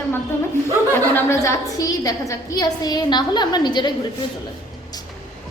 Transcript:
মাধ্যমে। এখন আমরা যাচ্ছি, দেখা যাক কি আছে, না হলে আমরা নিজেরাই ঘুরে টুরে চলে আসবো।